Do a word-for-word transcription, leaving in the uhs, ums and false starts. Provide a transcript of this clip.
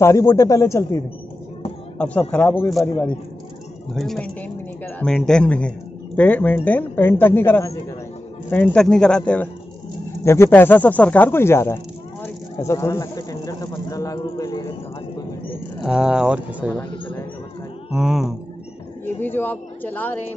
सारी बोटें पहले चलती थी, अब सब खराब हो गई बारी बारी। मेंटेन भी नहीं करा, मेंटेन भी नहीं, मेंटेन पेंट तक नहीं करा, पेंट तक नहीं कराते हुए, जबकि पैसा सब सरकार को ही जा रहा है। और ऐसा थोड़ी लाख का टेंडर था, पंद्रह लाख रुपए ले रहे, कहाँ से कोई मेंटेन? हाँ और क्या, सही बात। चलाएगा बस खाली। हम्म। ये भी जो आप चला रहे हैं।